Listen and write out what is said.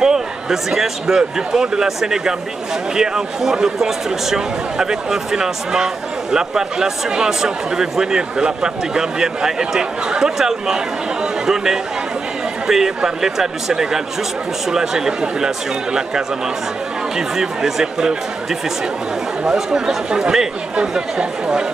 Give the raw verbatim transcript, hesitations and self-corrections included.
Pont de Ziguinchor, de, du pont de la Sénégambie qui est en cours de construction avec un financement. La, part, la subvention qui devait venir de la partie gambienne a été totalement donnée, payée par l'État du Sénégal juste pour soulager les populations de la Casamance qui vivent des épreuves difficiles. Mais